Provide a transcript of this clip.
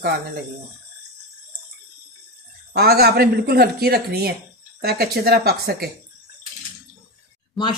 निकालने लगी हूँ। आग आपने बिल्कुल हल्की रखनी है ताकि अच्छी तरह पक सके।